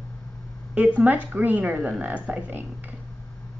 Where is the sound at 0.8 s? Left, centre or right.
Right.